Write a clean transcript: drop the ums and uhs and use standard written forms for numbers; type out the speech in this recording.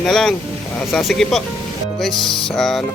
Na lang. Sige po. So guys,